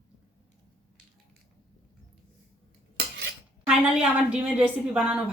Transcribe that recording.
Finally আমার ডিমের recipe বানানো।